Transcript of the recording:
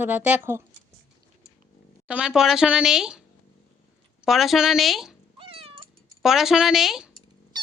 দেখো, তোমার পড়াশোনা নেই, পড়াশোনা নেই, পড়াশোনা নেই।